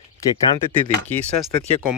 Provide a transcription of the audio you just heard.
Και κάντε τη δική σας τέτοια.